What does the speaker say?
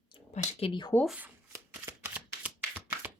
Paź kielichów.